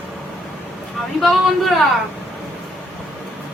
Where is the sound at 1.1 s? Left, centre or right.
Centre.